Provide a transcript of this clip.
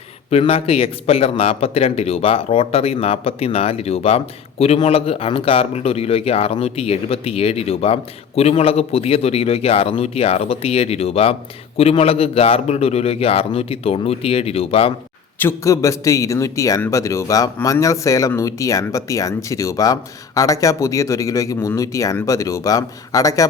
പിണ്ണാക്ക് എക്സ്പെല്ലർ 42 രൂപ, റോട്ടറി 44 രൂപ. കുരുമുളക് അൺഗാർബിൾഡ് ഒരു കിലോയ്ക്ക് 677 രൂപ. കുരുമുളക് പുതിയത് ഒരു കിലോയ്ക്ക് 667 രൂപ. കുരുമുളക് ഗാർബിൾഡ് ഒരു കിലോയ്ക്ക് 697 രൂപ. ചുക്ക് ബെസ്റ്റ് 250 രൂപ. മഞ്ഞൾ സേലം 155 രൂപ. അടയ്ക്ക പുതിയത് ഒരു കിലോയ്ക്ക് 350 രൂപ. അടയ്ക്ക.